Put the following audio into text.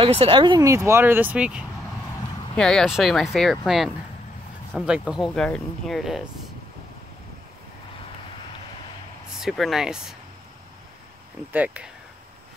Like I said, everything needs water this week. Here, I gotta show you my favorite plant of like the whole garden. Here it is. Super nice and thick.